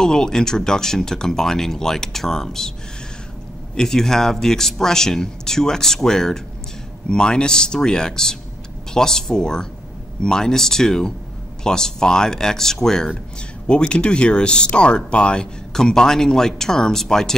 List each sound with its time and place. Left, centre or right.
0.0 s speech: centre
3.7 s speech: centre